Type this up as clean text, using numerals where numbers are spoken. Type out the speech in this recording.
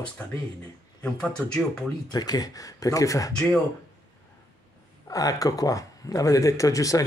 Sta bene, è un fatto geopolitico. Perché No, fa... Ecco qua, avete detto giustamente.